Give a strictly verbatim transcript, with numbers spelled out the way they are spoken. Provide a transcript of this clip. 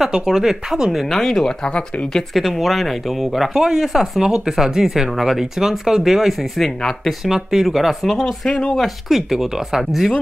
たところで多分ね、難易度が高くて受け付けてもらえないと思うから、とはいえさ、スマホってさ、人生の中で一番使うデバイスにすでになってしまっているから、スマホの性能が低いってことはさ、自分